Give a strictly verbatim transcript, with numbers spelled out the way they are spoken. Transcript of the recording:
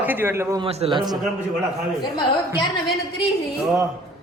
નાખી દો એટલે બહુ મસ્ત લાગશે. ગરમ ગરમ પછી વડા ખાવી. ઘરમાં હવે ક્યારના મહેનત કરી છે. તો.